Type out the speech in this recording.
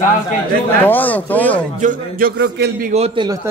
Todo, todo. Yo creo que el bigote lo está